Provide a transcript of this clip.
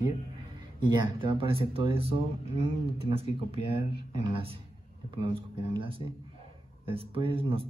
Y ya, te va a aparecer todo eso. Tienes que copiar enlace. Le ponemos copiar enlace. Después nos